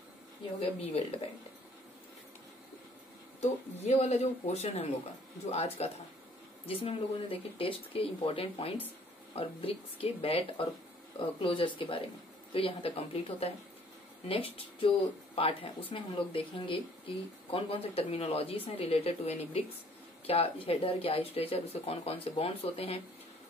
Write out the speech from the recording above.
ये हो गया B weld bat. तो ये वाला जो पोर्शन है हम लोग का जो आज का था, जिसमें हम लोगों ने देखे टेस्ट के इंपॉर्टेंट पॉइंट्स और ब्रिक्स के बैट और क्लोजर्स के बारे में, तो यहाँ तक कंप्लीट होता है। नेक्स्ट जो पार्ट है उसमें हम लोग देखेंगे कि कौन कौन से टर्मिनोलॉजीज हैं related to any BRICS, क्या हेडर, क्या स्ट्रेचर, उसके कौन कौन से बॉन्ड्स होते हैं।